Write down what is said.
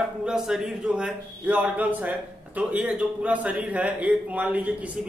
पूरा शरीर जो है ये ऑर्गन्स है, तो ये जो पूरा शरीर है, एक मान लीजिए किसी भी।